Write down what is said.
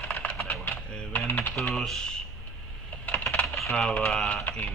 Da igual, eventos Java.